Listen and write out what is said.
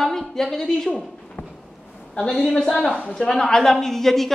ni, dia akan jadi isu. Akan jadi masalah. Macam mana alam ni dijadikan.